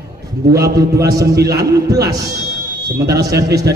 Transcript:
22-19. Sementara servis dari